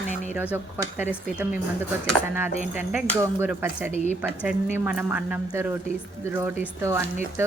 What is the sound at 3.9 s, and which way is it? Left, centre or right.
Speech, left.